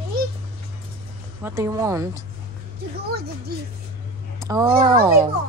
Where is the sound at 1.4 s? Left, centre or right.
Centre.